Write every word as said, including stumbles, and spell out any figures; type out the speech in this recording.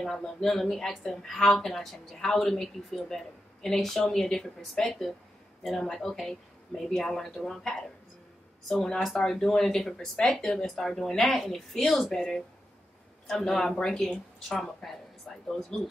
I love them. Let me ask them, how can I change it? How would it make you feel better? And they show me a different perspective. And I'm like, okay, maybe I learned the wrong patterns. So when I start doing a different perspective and start doing that and it feels better, I know I'm breaking trauma patterns, like those loops.